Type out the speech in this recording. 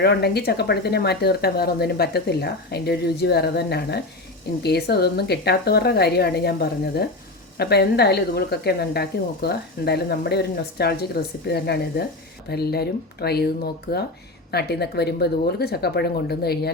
ഉണ്ടെങ്കിൽ ചക്കപ്പഴത്തിനെ മാറ്റി നിർത്താൻ വേറെ ഒന്നിനും പറ്റത്തില്ല. അതിന്റെ ഒരു രുചി വേറെ തന്നെയാണ്. ഇൻ കേസ് അതൊന്നും കിട്ടാത്തവരുടെ കാര്യമാണ് ഞാൻ പറഞ്ഞത്. അപ്പോൾ എന്തായാലും ഇതുപോലൊക്കെ ഒന്ന് ഉണ്ടാക്കി നോക്കുക. എന്തായാലും നമ്മുടെ ഒരു നൊസ്റ്റാൾജിക് റെസിപ്പി തന്നെയാണിത്. അപ്പോൾ എല്ലാവരും ട്രൈ ചെയ്ത് നോക്കുക. നാട്ടിൽ നിന്നൊക്കെ വരുമ്പോൾ ഇതുപോലൊക്കെ ചക്കപ്പഴം കൊണ്ടുവന്ന് കഴിഞ്ഞാൽ.